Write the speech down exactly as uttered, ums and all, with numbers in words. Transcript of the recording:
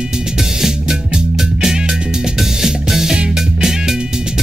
(no speech)